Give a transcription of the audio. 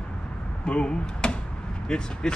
Boom. It's